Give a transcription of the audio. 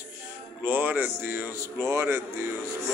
Glória a Deus, glória a Deus.